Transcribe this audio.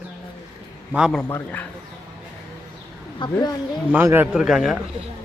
மாம்பழம் பாருங்க, இது மாங்காய் எடுத்திருக்காங்க.